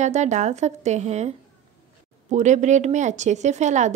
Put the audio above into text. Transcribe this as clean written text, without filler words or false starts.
ज़्यादा डाल सकते हैं। पूरे ब्रेड में अच्छे से फैला।